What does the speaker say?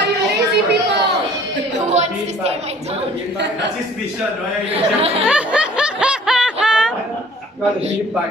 You lazy people! Who wants to stay my tongue? That's his vision. Why are you jumping? Got a beanbag.